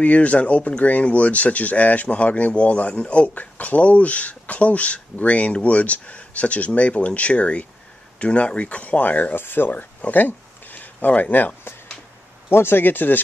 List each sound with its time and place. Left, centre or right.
0.0 s speech: left
9.4 s speech: left
9.7 s speech: left
12.4 s speech: left